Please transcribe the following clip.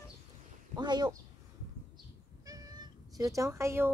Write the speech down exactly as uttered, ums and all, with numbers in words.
おはよう。しろちゃんおはよう。